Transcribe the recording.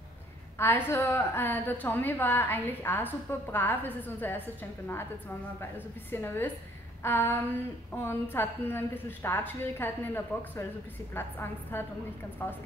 Also der Tommy war eigentlich auch super brav, es ist unser erstes Championat, jetzt waren wir beide so ein bisschen nervös und hatten ein bisschen Startschwierigkeiten in der Box, weil er so ein bisschen Platzangst hat und nicht ganz raus.